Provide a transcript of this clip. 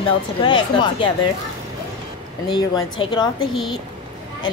Melted and mixed up together. And then you're going to take it off the heat and